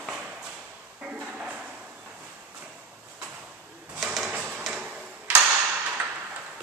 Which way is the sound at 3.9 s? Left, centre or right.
Centre.